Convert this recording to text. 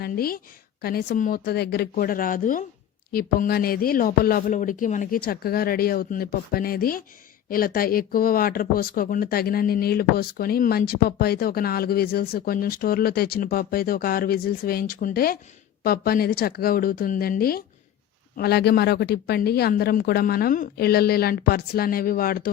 అండి. కనీసం మూత దగ్గరికి కూడా రాదు. ఈ పొంగు అనేది లోపల లోపల ఉడికి మనకి చక్కగా రెడీ అవుతుంది పప్పు అనేది. ఇలా ఎక్కువ వాటర్ పోసుకోకుండా తగినన్ని నీళ్లు పోసుకొని మంచి పప్పు అయితే ఒక 4 విజిల్స్, కొంచెం స్టోర్లో తెచ్చిన పప్పు అయితే ఒక 6 విజిల్స్ వేయించుకుంటే పప్పు అనేది చక్కగా ఉడుకుతుందండి. అలాగే మరొక టిప్ అండి, అందరం కూడా మనం ఇళ్ళల్లో ఇలాంటి పర్సులు అనేవి వాడుతూ